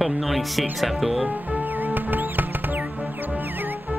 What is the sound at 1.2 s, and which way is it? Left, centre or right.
Music, right.